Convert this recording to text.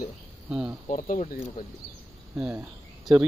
പുറത്തെ പെട്ടിരിക്കുന്നു പല്ല്. ചെറിയ.